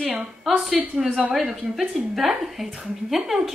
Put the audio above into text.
Hein. Ensuite, il nous a envoyé donc une petite bague. Elle est trop mignonne, mon